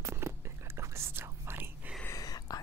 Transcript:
It was so funny. I